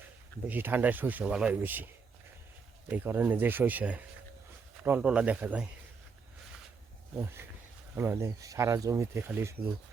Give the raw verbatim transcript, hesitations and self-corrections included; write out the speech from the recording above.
বেশি ঠান্ডায় সরিষা ভালো হয় বেশি, এই কারণে যে সরিষা টলটলা দেখা যায়। আমাদের সারা জমিতে খালি শুধু।